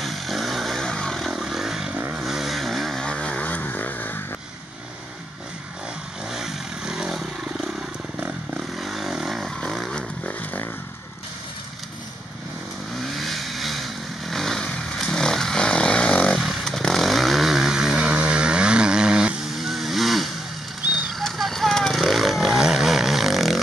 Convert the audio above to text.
(no speech)